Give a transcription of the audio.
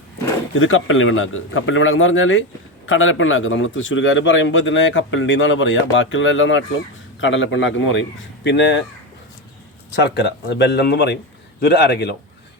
ഇത് കപ്പലിന് പിണ്ണാക്ക്. കപ്പലിന് പിണ്ണാക്ക് എന്ന് പറഞ്ഞാൽ കടലപ്പിണ്ണാക്ക്. നമ്മൾ തൃശ്ശൂർക്കാർ പറയുമ്പോൾ ഇതിനെ കപ്പലണ്ടി എന്നാണ് പറയുക. ബാക്കിയുള്ള എല്ലാ നാട്ടിലും കടലപ്പിണ്ണാക്ക് എന്ന് പറയും. പിന്നെ ശർക്കര, അത് ബെല്ലം എന്ന് പറയും. ഇതൊരു 1/2 കിലോ.